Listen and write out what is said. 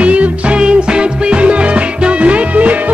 You've changed since we've met. Don't make me.